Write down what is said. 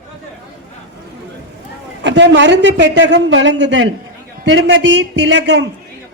மருந்து பெட்டகம் வழங்குதல் திருமதி திலகம்.